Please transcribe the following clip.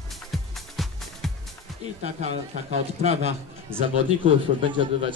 I taka odprawa zawodników będzie odbywać.